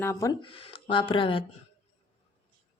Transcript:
आपण वापराव्यात.